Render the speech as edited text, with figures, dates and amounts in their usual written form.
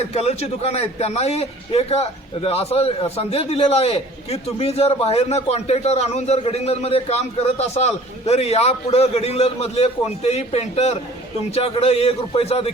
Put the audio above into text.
कलरची दुकान आहेत, त्यांनाही एक असा संदेश दिलेला आहे की तुम्ही जर बाहेरनं कॉन्ट्रॅक्टर आणून जर गडहिंग्लजमध्ये काम करत असाल तर यापुढं गडहिंग्लजमधले कोणतेही पेंटर तुमच्याकडे 1 रुपयाचा.